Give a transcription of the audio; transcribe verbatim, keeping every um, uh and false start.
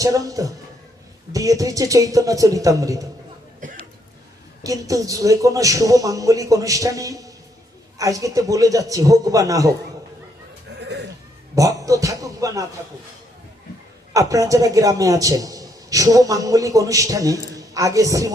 চরণ তো দিয়ে হচ্ছে চৈতন্য চরিতামৃত। কিন্তু যে কোনো শুভ মাঙ্গলিক অনুষ্ঠানে আজকে তো বলে যাচ্ছি, হোক বা না হোক, ভক্ত থাকুক বা না থাকুক, আপনারা যারা গ্রামে আছেন, শুভ মাঙ্গলিক অনুষ্ঠানে আগে শ্রী।